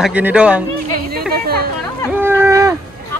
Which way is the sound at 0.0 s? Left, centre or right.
Centre.